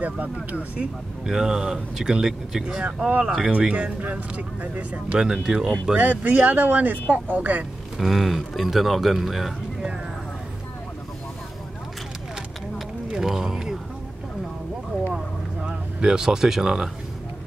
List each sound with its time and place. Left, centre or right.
0.0 s speech: right
0.7 s speech: centre; by 5.0 s right
5.1 s speech: centre
5.9 s speech: right
8.0 s speech: centre
13.1 s a sound: centre
15.1 s vehicle: centre